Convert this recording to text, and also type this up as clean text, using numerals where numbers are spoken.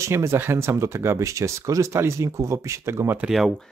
Zaczniemy, zachęcam do tego, abyście skorzystali z linku w opisie tego materiału.